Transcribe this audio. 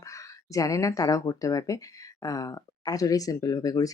জানে না তারাও করতে পারবে। এতটাই সিম্পলভাবে করেছি।